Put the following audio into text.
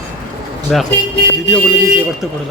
দেখো দিদিও বলে দিয়েছে, এবার তো করে দাও।